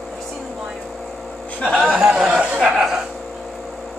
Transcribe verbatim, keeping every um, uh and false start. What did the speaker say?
Have you seen The Wire?